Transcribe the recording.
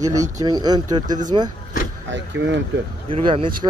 Yili 2014 dedingizmi? Ha, 2014. Yurgan necha?